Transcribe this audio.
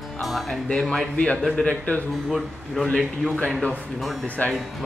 And there might be other directors who would let you kind of decide.